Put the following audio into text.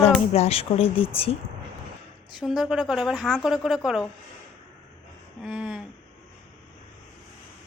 আমি ব্রাশ করে দিচ্ছি। সুন্দর করে করো, এবার হাঁ করে করে করো। হুম।